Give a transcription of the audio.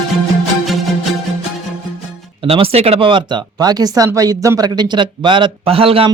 నమస్తే కడప వార్త. పాకిస్తాన్ పై యుద్ధం ప్రకటించిన భారత్ పహల్గాం.